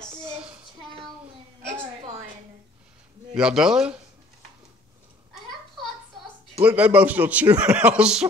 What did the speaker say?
This challenge. It's fun. You all done? I have hot sauce. Look, they both still chewing.